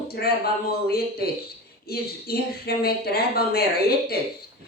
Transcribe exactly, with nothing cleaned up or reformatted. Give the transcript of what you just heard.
Треба молитись, і з іншими треба миритись.